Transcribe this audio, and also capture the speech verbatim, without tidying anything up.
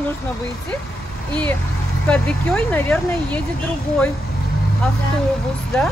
Нужно выйти. И в Кадыкёй, наверное, едет другой автобус, да?